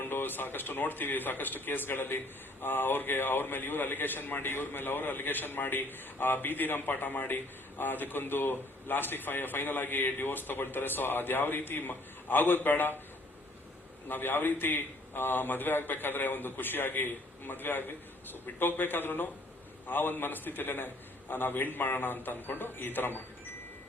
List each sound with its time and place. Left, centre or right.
0.0 s speech: left
14.1 s speech: left